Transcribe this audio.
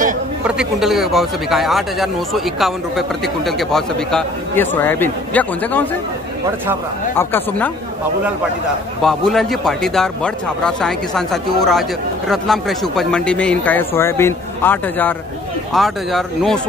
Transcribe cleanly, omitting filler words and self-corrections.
प्रति क्विंटल के भाव से बिका है। 8,951 रुपए प्रति क्विंटल के भाव से बिका ये सोयाबीन। यह कौन से गांव से? बड़ छापरा। आपका शुभ नाम? बाबूलाल पाटीदार। बाबूलाल जी पाटीदार बड़ छापरा से आए किसान साथियों। और आज रतलाम कृषि उपज मंडी में इनका ये सोयाबीन 8,900।